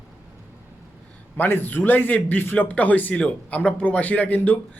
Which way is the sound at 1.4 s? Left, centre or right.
Left.